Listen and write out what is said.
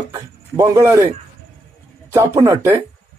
ବଙ୍ଗଳାରେ ଚାପନଟେ।